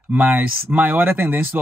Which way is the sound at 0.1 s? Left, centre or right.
Right.